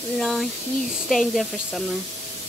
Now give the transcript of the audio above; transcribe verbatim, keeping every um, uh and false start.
No, he's staying there for summer.